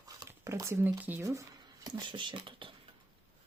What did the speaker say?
Працівників. А що ще тут?